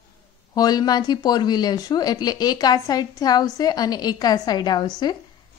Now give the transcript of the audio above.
હોલમાંથી પોરવી લેશું, એટલે એક આ સાઈડથી આવશે અને એક આ સાઈડ આવશે.